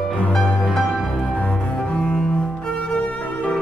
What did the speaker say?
(no speech)